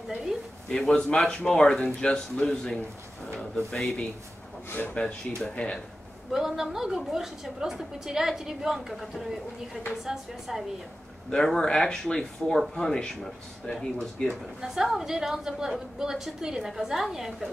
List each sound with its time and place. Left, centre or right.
0.3 s a sound: centre
0.7 s speech: centre
4.6 s speech: left
4.9 s speech: centre
6.3 s a woman's voice: centre
11.2 s speech: centre
14.6 s a woman's voice: centre